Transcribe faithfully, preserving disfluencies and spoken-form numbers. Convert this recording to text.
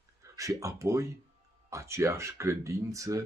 Și apoi aceeași credință.